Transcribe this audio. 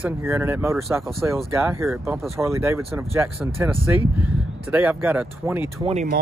Your internet motorcycle sales guy here at Bumpus Harley-Davidson of Jackson, Tennessee. Today I've got a 2020